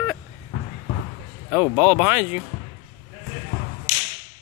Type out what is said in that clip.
Oh, ball behind you.